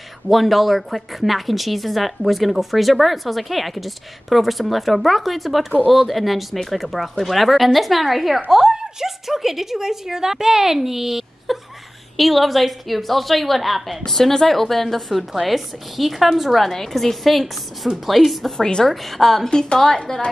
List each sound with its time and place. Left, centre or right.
0.3 s a woman's voice: centre
12.2 s a woman's voice: centre
14.0 s a woman's voice: centre
16.6 s a woman's voice: centre
18.6 s a woman's voice: left
18.9 s a woman's voice: centre
19.4 s a woman's voice: left